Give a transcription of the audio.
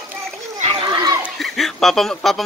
Papa, Papa.